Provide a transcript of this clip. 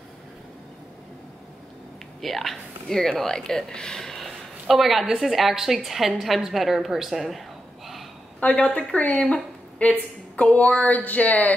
Yeah, you're gonna like it. Oh my God, this is actually 10 times better in person. Wow. I got the cream. It's gorgeous.